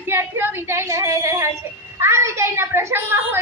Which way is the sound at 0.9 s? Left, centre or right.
Right.